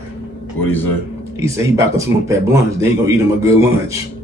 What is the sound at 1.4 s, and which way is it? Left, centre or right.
A man's voice, centre.